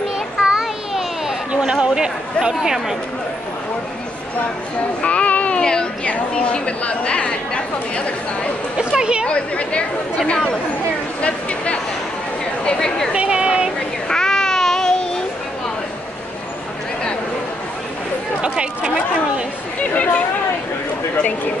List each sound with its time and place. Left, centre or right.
0.4 s a sound: centre
1.5 s speech: centre
5.0 s a sound: left
5.6 s speech: centre
8.7 s speech: centre
9.2 s speech: left
11.1 s speech: left
13.1 s speech: right
14.0 s child singing: centre
18.4 s speech: centre
19.8 s speech: left